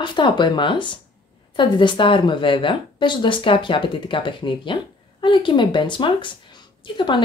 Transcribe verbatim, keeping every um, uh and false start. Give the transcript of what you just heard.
Αυτά από εμάς. Θα την τεστάρουμε βέβαια, παίζοντας κάποια απαιτητικά παιχνίδια, αλλά και με benchmarks και θα.